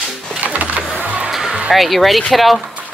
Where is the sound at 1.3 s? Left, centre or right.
Centre.